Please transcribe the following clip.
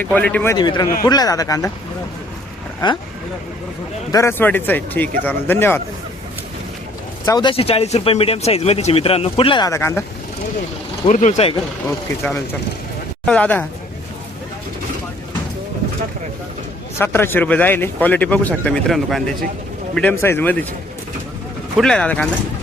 क्वालिटीमध्ये मित्रांनो. कुठला आहे दादा कांदा? हा, दरसवाडीचा आहे. ठीक आहे, चालेल, धन्यवाद. 1440 रुपये मीडियम साईज मध्येच मित्रांनो. कुठला आहे दादा कांदा? उर्दूळचा आहे का? ओके, चालेल चालेल. हो दादा, 1700 रुपये जाईल. क्वालिटी बघू शकता मित्रांनो कांद्याची, मीडियम साईज मध्येच. कुठला आहे दादा कांदा?